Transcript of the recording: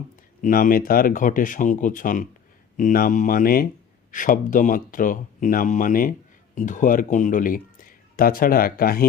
নামে তার ঘটে সংকোচন। নাম মানে শব্দমাত্র, নাম মানে ধোঁয়ার কুণ্ডলী। তাছাড়া কাহিনী।